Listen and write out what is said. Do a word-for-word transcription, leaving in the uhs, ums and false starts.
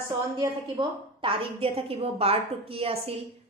চন দিয়া থাকিব, তাৰিখ দিয়া থাকিব, বাৰটো কি আছিল।